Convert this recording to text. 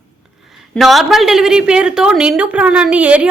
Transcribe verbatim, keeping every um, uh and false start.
Normal delivery పేరుతో నిండు ప్రాణాన్ని ఏరియా.